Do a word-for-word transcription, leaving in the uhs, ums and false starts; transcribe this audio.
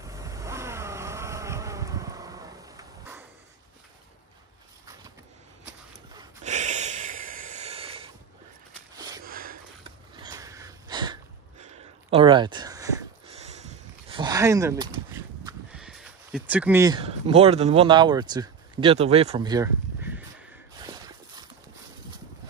All right, finally. It took me more than one hour to get away from here.